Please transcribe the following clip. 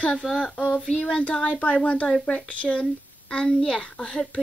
Cover of You and I by One Direction, and yeah, I hope.